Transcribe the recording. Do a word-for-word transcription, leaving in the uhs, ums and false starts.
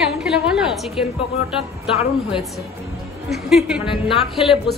কেমন খেলে বলো? চিকেন পকোড়াটা দারুণ হয়েছে, মানে না খেলে বোঝা।